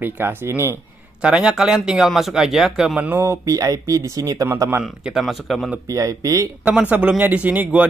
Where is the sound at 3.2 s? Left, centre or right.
Right.